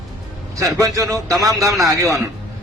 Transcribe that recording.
સરપંચોનું, તમામ ગામના આગેવાનો.